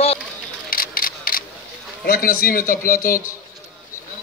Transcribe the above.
רק נשים את הפלטות.